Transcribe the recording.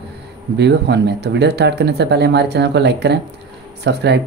Vivo phone में। तो video start करने से पहले हमारे चैनल को लाइक करें, सब्सक्राइब।